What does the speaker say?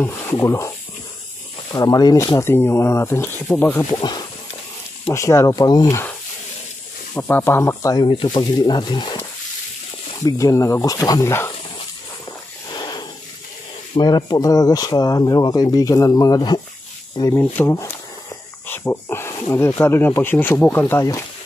Gulo. Para malinis natin yung ano natin. Kasi po baka po masyado pang mapapahamak tayo nito pag hindi natin bigyan ng kagustuhan nila. Mahirap po talaga guys, meron kang kaibigan ng mga elemento. Kasi po, ang delikado niyan pag sinusubukan tayo.